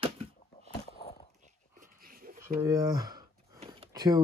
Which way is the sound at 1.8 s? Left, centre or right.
Right.